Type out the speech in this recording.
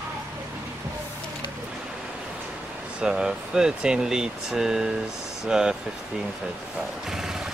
So 13 litres, 15.35.